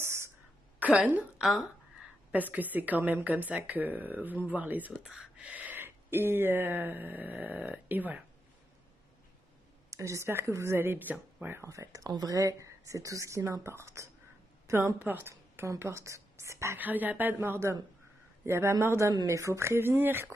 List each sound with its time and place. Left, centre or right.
0.0 s a sound: right
0.8 s a woman's voice: right
2.3 s speech: right
5.0 s speech: centre
5.4 s speech: right
9.8 s speech: right
11.7 s speech: right
12.1 s a woman's voice: right
16.7 s speech: right
18.4 s speech: right